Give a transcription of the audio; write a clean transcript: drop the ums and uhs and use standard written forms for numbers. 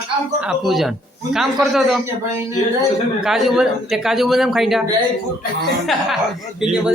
આ પૂજન કામ કરતો હતો. તે કાજુ બદામ ખાઈ.